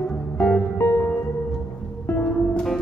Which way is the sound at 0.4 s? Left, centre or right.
Centre.